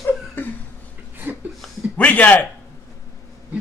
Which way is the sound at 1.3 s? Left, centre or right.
Right.